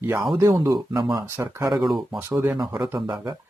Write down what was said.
ಯಾವುದೇ ಒಂದು ನಮ್ಮ ಸರ್ಕಾರಗಳು ಮಸೂದೆಯನ್ನು ಹೊರತಂದಾಗ.